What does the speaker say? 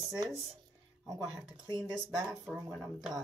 I'm going to have to clean this bathroom when I'm done.